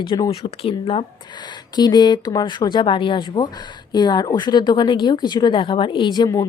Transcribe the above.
জন্য ওষুধ কিনলাম, কিনে তোমার সোজা বাড়ি আসবো। আর ওষুধের দোকানে গিয়েও কিছুটা দেখাবার। এই যে।